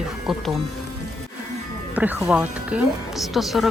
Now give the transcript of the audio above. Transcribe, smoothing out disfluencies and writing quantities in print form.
Котон. Прихватки.